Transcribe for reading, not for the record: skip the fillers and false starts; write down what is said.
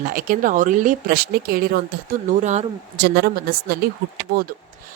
ಯಾಕೆಂದರೆ ಅವರಿಲ್ಲಿ ಪ್ರಶ್ನೆ ಕೇಳಿರುವಂತಹದ್ದು ನೂರಾರು ಜನರ ಮನಸ್ಸಿನಲ್ಲಿ ಹುಟ್ಟಬೋದು.